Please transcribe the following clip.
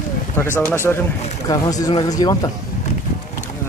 Takast á við næstu verkefni. Hvað fannst þér svona kannski vanta?